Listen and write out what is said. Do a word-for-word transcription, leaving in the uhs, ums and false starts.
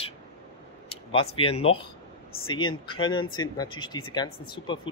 Was wir noch sehen können, sind natürlich diese ganzen Superfood.